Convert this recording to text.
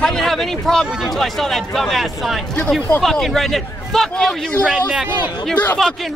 I didn't have any problem with you until I saw that dumbass sign. You fucking redneck. Fuck you, you redneck. You fucking.